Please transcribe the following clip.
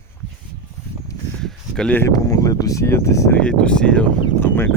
Колеги помогли досіяти, Сергій досіяв, а ми.